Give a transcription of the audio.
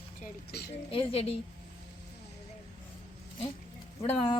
ഏത് ചെടി? ഇവിടെ?